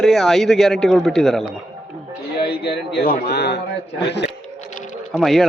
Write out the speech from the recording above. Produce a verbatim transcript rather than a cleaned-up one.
ಐದು ಗ್ಯಾರಂಟಿಗಳು ಬಿಟ್ಟಿದಾರಲ್ಲಮ್ಮ. ಅಮ್ಮ ಹೇಳ.